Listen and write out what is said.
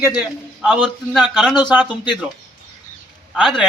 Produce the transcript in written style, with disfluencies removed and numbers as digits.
ಅವತ್ತಿನ ಕರನು ಸಹ ತುಂಬ್ತಿದ್ರು. ಆದರೆ.